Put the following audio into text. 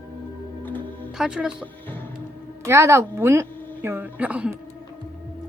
탈출했어. 야, 나 뭔, 야, 야.